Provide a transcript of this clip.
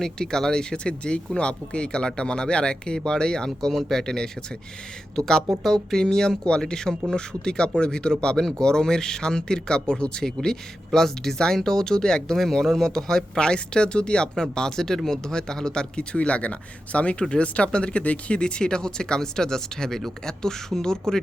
একটি কালার এসেছে, যেই কোনো আপুকে এই কালারটা মানাবে, আর একেবারেই আনকমন প্যাটার্নে এসেছে। তো কাপড়টাও প্রিমিয়াম কোয়ালিটি সম্পূর্ণ সুতি কাপড়ের ভিতরে পাবেন, গরমের শান্তির কাপড় হচ্ছে এগুলি। প্লাস ডিজাইনটাও যদি একদমই মনের মতো হয়, প্রাইসটা যদি আপনার বাজেটের মধ্যে হয়, তাহলে তার কিছুই লাগে না। সো আমি একটু ড্রেসটা আপনাদেরকে দেখিয়ে দিচ্ছি। এটা হচ্ছে কামিজটা, just have a look, এত সুন্দর করে।